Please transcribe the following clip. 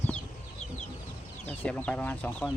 ก็เสียบลงไปประมาณ2ข้อ